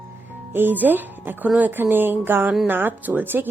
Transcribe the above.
এই যে এখনো এখানে গান নাচ চলছে।